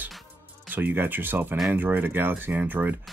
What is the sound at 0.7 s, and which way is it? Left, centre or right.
Speech, right.